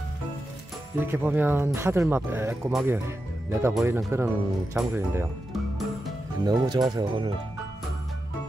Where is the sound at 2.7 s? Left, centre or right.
Centre.